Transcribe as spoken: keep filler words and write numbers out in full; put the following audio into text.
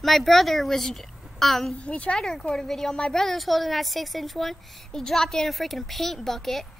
My brother was, um, we tried to record a video. My brother was holding that six inch one. He dropped it in a freaking paint bucket.